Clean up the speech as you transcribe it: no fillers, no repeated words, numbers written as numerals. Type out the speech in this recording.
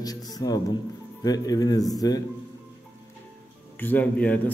Çıktısını alın ve evinizde güzel bir yerde